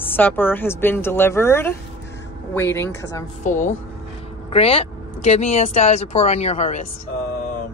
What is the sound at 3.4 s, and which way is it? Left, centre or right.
Speech, left.